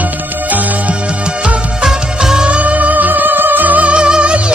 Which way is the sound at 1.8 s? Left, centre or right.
Right.